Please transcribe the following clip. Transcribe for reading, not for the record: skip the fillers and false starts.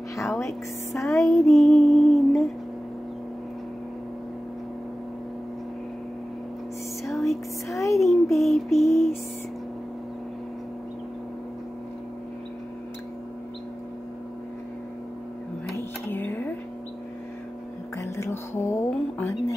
How exciting! So exciting, babies. Right here, we've got a little hole on the